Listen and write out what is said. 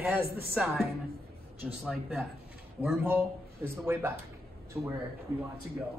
Has the sign just like that. Wyrmhole is the way back to where you want to go.